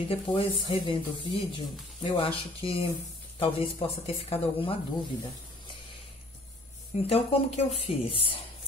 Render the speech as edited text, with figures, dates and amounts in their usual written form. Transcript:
E depois, revendo o vídeo, eu acho que talvez possa ter ficado alguma dúvida. Então, como que eu fiz?